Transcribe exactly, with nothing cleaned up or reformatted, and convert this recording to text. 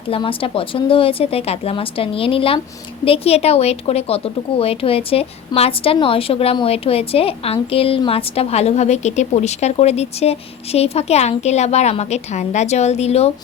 কাতলা মাছটা পছন্দ হয়েছে, তাই কাতলা মাছটা নিয়ে নিলাম। দেখি এটা ওয়েট করে কতটুকু ওয়েট হয়েছে। মাছটা নয়শো গ্রাম ওয়েট হয়েছে। আঙ্কেল মাছটা ভালোভাবে কেটে পরিষ্কার করে দিচ্ছে। সেই ফাঁকে আঙ্কেল আবার আমাকে ঠান্ডা জল দিল।